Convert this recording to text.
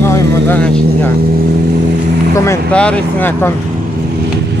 Ponovimo današnji dan. Komentari se nakon.